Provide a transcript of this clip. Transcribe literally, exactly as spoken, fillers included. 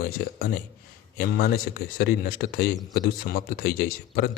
છે અને એમ માને છે કે શરીર નષ્ટ થયે બધું જ સમાપ્ત થઈ જાય છે, પરંતુ.